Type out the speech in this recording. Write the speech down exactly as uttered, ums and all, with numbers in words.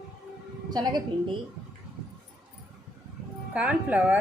శనగపిండి, కార్న్ఫ్లవర్.